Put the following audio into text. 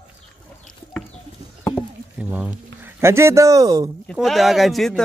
Simón. Canchito, ¿cómo te va, Canchito?